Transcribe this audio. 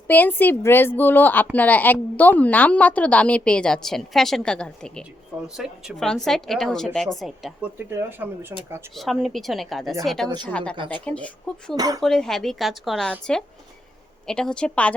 Expensive ড্রেসগুলো আপনারা একদম নামমাত্র দামে পেয়ে যাচ্ছেন ফ্যাশন কাঘর থেকে। Front side. Front side, এটা হচ্ছে ব্যাক সাইডটা। প্রত্যেকটা সামনে পিছনে কাজ করা। সামনে পিছনে কাজ আছে। এটা হচ্ছে হাতাটা দেখেন, খুব সুন্দর করে হেভি কাজ করা আছে। এটা হচ্ছে।